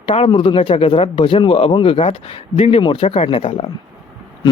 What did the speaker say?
टाळ मृदुंगाच्या गजरात भजन व अभंग गात दिंडी मोर्चा काढण्यात आला.